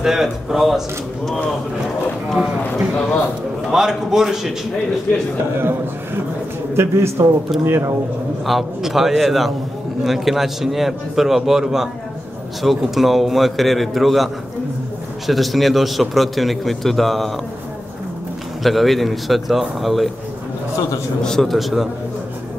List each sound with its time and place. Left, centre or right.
0.0 s speech: centre
3.7 s speech: centre
5.6 s a man's voice: right
6.7 s a man's voice: right
8.5 s a man's voice: centre
18.6 s a man's voice: centre
21.2 s a man's voice: centre